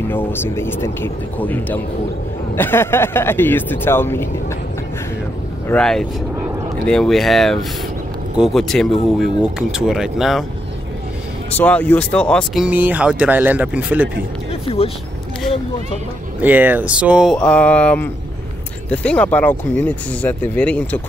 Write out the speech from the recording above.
Knows in the Eastern Cape they call you Tamkhulu. He used to tell me. Yeah. Right. And then we have Gogo Tembi, who we're walking to right now. So you're still asking me how did I land up in Philippi? If you wish. Whatever you want to talk about. Yeah, so the thing about our communities is that they're very interconnected.